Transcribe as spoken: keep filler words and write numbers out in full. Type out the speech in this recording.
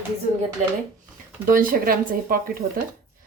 भिजून घेतलेले. दोनशे ग्रॅमचं हे पॉकेट होतं.